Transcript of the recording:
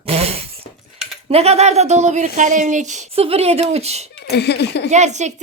Ne kadar da dolu bir kalemlik. 07 uç. Gerçekten.